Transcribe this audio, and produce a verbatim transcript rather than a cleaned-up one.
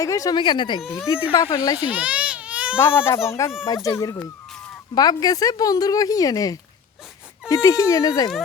ওই সময় কেন থাকবি? দিদি বাপের লাইছিল বাবা দা বঙ্গা বাজ্জাইয়ের গই বাপ গেছে বন্ধুর গো হিয়েনে হিতে হিয়েনে যাইব।